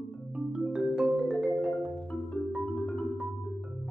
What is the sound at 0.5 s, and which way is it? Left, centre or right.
Music, centre.